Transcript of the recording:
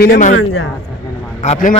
ने मांगा? आपने।